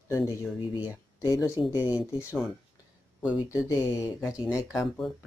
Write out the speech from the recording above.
donde yo vivía. Entonces los ingredientes son huevitos de gallina de campo.